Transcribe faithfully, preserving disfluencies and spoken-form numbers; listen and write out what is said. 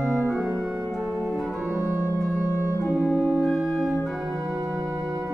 (no speech)